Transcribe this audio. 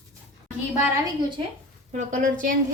ઘી બહાર આવી ગયું છે, થોડો કલર ચેન્જ.